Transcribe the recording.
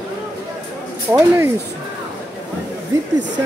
Olha isso. 27.